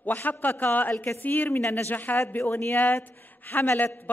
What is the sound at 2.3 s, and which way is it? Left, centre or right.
A man's voice, left.